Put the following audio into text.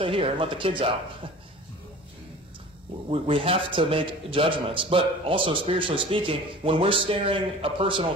Here and let the kids out. We have to make judgments. But also, spiritually speaking, when we're staring a personal